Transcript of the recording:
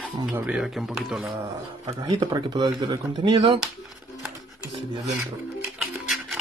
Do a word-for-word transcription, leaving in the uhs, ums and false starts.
Vamos a abrir aquí un poquito la, la cajita para que podáis ver el contenido. Sería dentro.